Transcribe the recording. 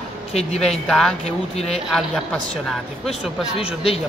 che diventa anche utile agli appassionati. Questo è un pastificio degli